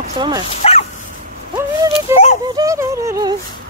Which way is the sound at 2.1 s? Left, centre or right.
Centre.